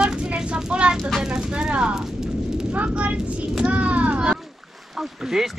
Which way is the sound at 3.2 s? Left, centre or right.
Right.